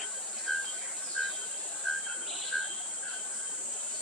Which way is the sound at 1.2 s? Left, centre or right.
Centre.